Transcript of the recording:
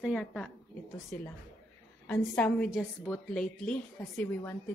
Na yata. Ito sila. And some we just bought lately kasi we wanted.